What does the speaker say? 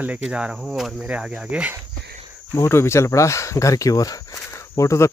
लेके जा रहा हूँ और मेरे आगे आगे मोटू भी चल पड़ा घर की ओर। मोटू तो।